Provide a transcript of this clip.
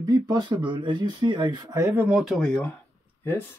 Be possible, as you see, I have a motor here, yes?